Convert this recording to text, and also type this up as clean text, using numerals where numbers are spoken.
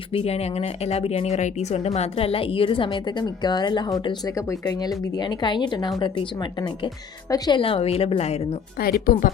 ബിരിയാണി, അങ്ങനെ എല്ലാ ബിരിയാണി വെറൈറ്റീസും ഉണ്ട്. മാത്രമല്ല ഈ ഒരു സമയത്തൊക്കെ മിക്കവാറും എല്ലാ ഹോട്ടൽസിലൊക്കെ പോയി കഴിഞ്ഞാൽ ബിരിയാണി കഴിഞ്ഞിട്ടുണ്ടാകും, പ്രത്യേകിച്ച് മട്ടണൊക്കെ. പക്ഷേ എല്ലാം അവൈലബിൾ ആയിരുന്നു. പരിപ്പും.